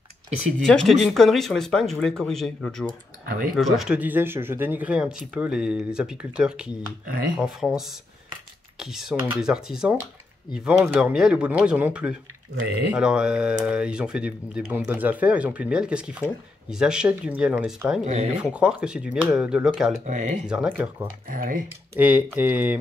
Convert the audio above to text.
Et c'est des Tiens, je t'ai dit une connerie sur l'Espagne, je voulais corriger l'autre jour. Ah oui. L'autre jour, je te disais, je dénigrais un petit peu les apiculteurs qui, en France, qui sont des artisans, ils vendent leur miel et au bout d'un moment, ils en ont plus. Ouais. Alors, ils ont fait des bonnes affaires, ils ont plus de miel, qu'est-ce qu'ils font? Ils achètent du miel en Espagne et ils le font croire que c'est du miel de local. Ouais. C'est des arnaqueurs, quoi. Ah ouais. Et